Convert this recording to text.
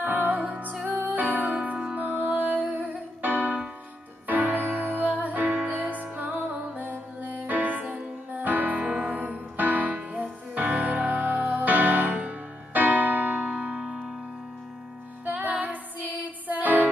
Out to you for more. The value of this moment lives in metaphor. Yet through it all, backseat.